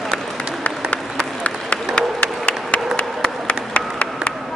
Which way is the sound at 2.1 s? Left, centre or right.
Left.